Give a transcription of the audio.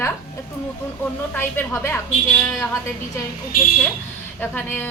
একটু নতুন অন্য টাইপের হবে। এখন যে হাতের ডিজাইন উঠেছে এখানে।